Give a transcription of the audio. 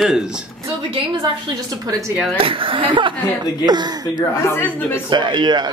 Is. So the game is actually just to put it together. The game is to figure out how we can get the clock. Yeah.